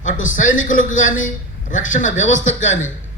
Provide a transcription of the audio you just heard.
అటు సైనికులకు కానీ రక్షణ వ్యవస్థకు కానీ.